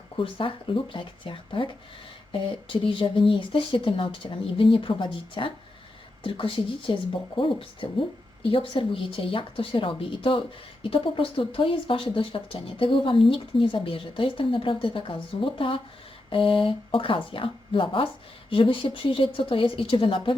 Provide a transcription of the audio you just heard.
Kursach lub lekcjach, tak? Czyli, że Wy nie jesteście tym nauczycielem i Wy nie prowadzicie, tylko siedzicie z boku lub z tyłu i obserwujecie, jak to się robi. I to po prostu to jest Wasze doświadczenie. Tego Wam nikt nie zabierze. To jest tak naprawdę taka złota okazja dla Was, żeby się przyjrzeć, co to jest i czy Wy na pewno